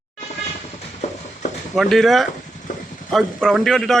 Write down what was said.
വണ്ടി കണ്ടിട്ട്.